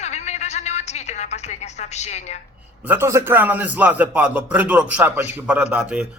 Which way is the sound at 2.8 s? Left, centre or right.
Centre.